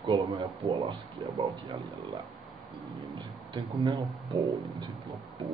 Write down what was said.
3,5 askia about jäljellä. Niin sitten kun ne loppuu, niin sitten loppuu.